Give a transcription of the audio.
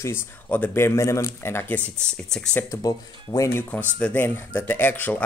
Are the bare minimum, and I guess it's acceptable when you consider then that the actual